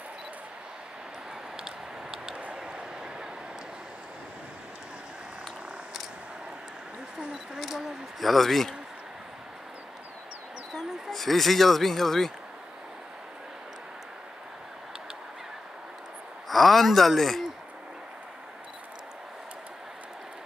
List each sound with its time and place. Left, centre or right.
1.6 s a sound: centre
7.2 s speech: centre
10.7 s speech: centre
16.4 s speech: centre